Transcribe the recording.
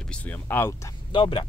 Serwisują auta. Dobra.